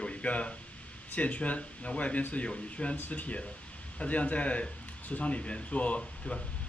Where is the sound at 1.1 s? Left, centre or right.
Left.